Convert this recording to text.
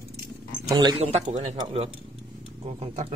Không lấy cái công tắc của cái này không được. Có công tắc.